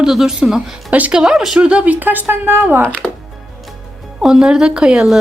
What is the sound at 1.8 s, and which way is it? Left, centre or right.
Speech, right.